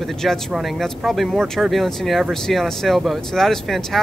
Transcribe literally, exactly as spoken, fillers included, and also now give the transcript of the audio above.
With the jets running. That's probably more turbulence than you ever see on a sailboat. So that is fantastic.